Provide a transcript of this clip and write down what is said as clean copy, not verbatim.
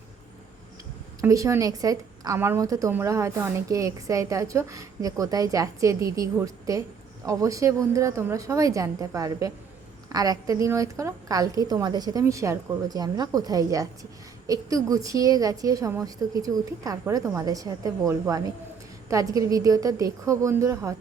ভীষণ এক্সাইট। আমার মতো তোমরা হয়তো অনেকে এক্সাইট আছো যে কোথায় যাচ্ছে দিদি ঘুরতে। অবশ্যই বন্ধুরা তোমরা সবাই জানতে পারবে। আর একটা দিন ওয়েট করো, কালকেই তোমাদের সাথে আমি শেয়ার করবো যে আমরা কোথায় যাচ্ছি। একটু গুছিয়ে গাছিয়ে সমস্ত কিছু উঠি, তারপরে তোমাদের সাথে বলবো আমি। তো আজকের ভিডিওটা দেখো বন্ধুরা।